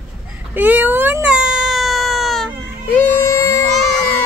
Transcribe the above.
Iuna!